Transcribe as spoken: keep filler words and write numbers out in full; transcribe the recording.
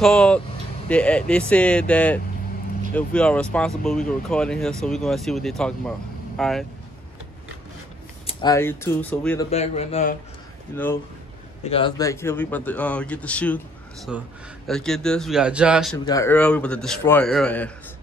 Called. They they said that if we are responsible, we can record in here. So we're gonna see what they talking about. All right. All right, YouTube. So we in the back right now. You know, they got us back here. We about to uh, get the shoe. So let's get this. We got Josh and we got Earl. We about to destroy Earl ass.